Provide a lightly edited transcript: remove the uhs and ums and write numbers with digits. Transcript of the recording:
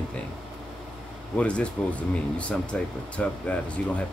Anything. What is this supposed to mean? You some type of tough guy because you don't have